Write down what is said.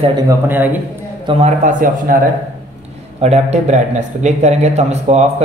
Setting open हो जाएगी। तो हमारे पास ये ऑप्शन आ रहा है अडेप्टिव ब्राइटनेस पे क्लिक करेंगे तो हम इसको ऑफ।